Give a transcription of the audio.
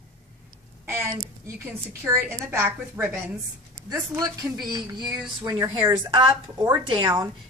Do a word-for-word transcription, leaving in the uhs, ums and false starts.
And you can secure it in the back with ribbons. This look can be used when your hair is up or down.